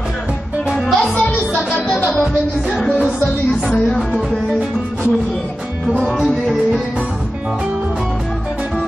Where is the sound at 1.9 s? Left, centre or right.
Left.